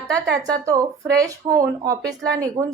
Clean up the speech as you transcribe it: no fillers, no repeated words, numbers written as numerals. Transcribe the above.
आता त्याचा तो फ्रेश होऊन ऑफिसला निघून.